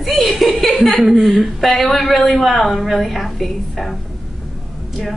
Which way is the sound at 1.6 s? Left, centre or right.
Centre.